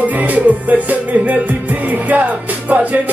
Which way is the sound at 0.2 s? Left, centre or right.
Right.